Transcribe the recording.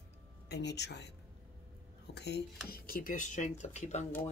And your tribe. Okay? Keep your strength up. Keep on going.